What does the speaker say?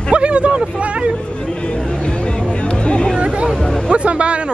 Well, he was on the flyer. With somebody in a